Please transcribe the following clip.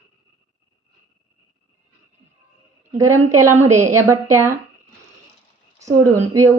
गरम तेलामध्ये या बट्ट्या सोडून.